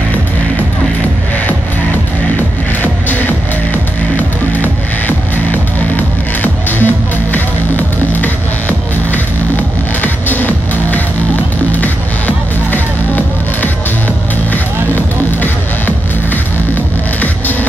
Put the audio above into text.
(no speech)